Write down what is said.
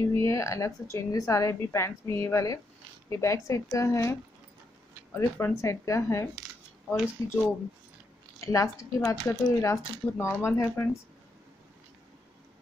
हुई है, अलग से चेंजेस आ रहे हैं अभी पैंट्स में। ये वाले, ये बैक साइड का है और ये फ्रंट साइड का है। और इसकी जो इलास्टिक की बात करते हैं तो इलास्टिक बहुत नॉर्मल है फ्रेंड्स।